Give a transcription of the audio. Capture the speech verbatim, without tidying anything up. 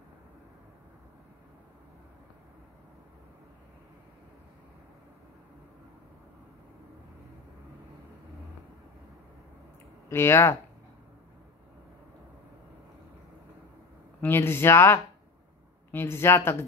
Э, нельзя, нельзя так.